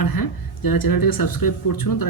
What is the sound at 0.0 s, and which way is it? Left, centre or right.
Speech, left.